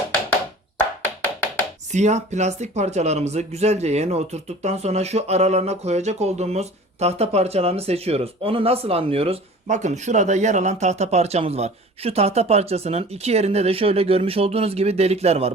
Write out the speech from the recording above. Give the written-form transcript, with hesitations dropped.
Siyah plastik parçalarımızı güzelce yerine oturttuktan sonra şu aralarına koyacak olduğumuz tahta parçalarını seçiyoruz. Onu nasıl anlıyoruz? Bakın şurada yer alan tahta parçamız var. Şu tahta parçasının iki yerinde de şöyle görmüş olduğunuz gibi delikler var.